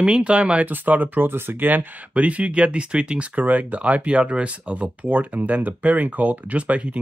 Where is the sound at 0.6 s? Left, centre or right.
Right.